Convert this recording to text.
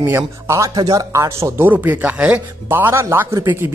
Premium 8,802 रुपये का है। 12 लाख रुपए की।